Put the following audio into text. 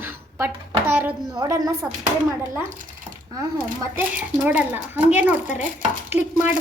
ಪಡ್ತಾ ಇರೋದು ನೋಡೋಣ, ಸಬ್ಸ್ಕ್ರೈಬ್ ಮಾಡಲ್ಲ. ಹಾಂ, ಮತ್ತೆ ನೋಡಲ್ಲ, ಹಾಗೆ ನೋಡ್ತಾರೆ. ಕ್ಲಿಕ್ ಮಾಡಿ.